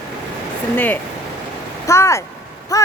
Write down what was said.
7 8.